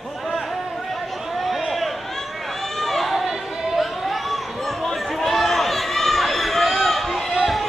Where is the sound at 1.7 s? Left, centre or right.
Centre.